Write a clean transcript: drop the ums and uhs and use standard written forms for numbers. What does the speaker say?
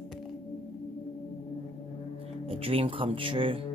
A dream come true.